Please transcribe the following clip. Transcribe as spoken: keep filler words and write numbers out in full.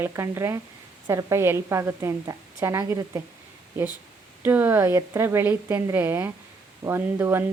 ಎಳ್ಕೊಂಡ್ರೆ ಸ್ವಲ್ಪ ಎಲ್ಪ್ ಆಗುತ್ತೆ ಅಂತ. ಚೆನ್ನಾಗಿರುತ್ತೆ. ಎಷ್ಟು ಎತ್ತರ ಬೆಳೆಯುತ್ತೆ ಅಂದರೆ ಒಂದು ಒಂದು.